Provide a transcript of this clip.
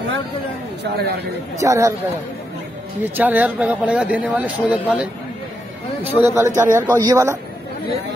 4000 का। 4000 रुपये का। ये 4000 रुपये का पड़ेगा देने वाले सोजत वाले, सोजत वाले 4000 का। और ये वाला?